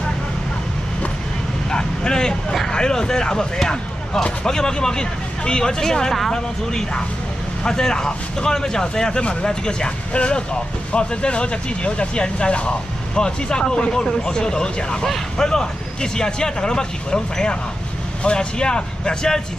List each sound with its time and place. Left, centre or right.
1.7 s vehicle: left
2.7 s speech: centre